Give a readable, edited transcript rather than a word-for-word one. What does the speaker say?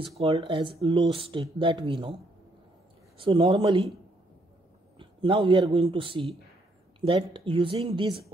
Is called as low state, that we know. So normally now we are going to see that using these